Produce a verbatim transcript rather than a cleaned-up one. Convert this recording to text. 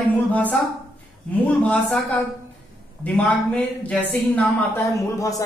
मूल भाषा। मूल भाषा का दिमाग में जैसे ही नाम आता है मूल भाषा।